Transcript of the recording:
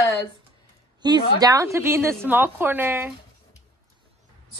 He's down to be in the small corner.